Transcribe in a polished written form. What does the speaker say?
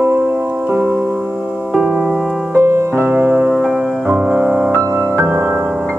(no speech)